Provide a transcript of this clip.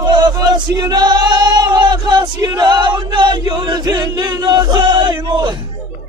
Xas yina, xas yina, wenna yurten lxaymu.